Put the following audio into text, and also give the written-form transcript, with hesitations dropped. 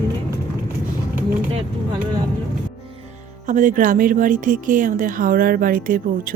মনটা একটু ভালো লাগলো। আমাদের গ্রামের বাড়ি থেকে আমাদের হাওড়ার বাড়িতে।